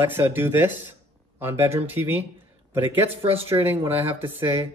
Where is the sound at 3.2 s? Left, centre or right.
Centre.